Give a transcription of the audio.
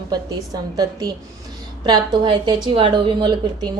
संपत्ती संतती प्राप्त व्हाय, त्याची वाढो विमल कीर्ती.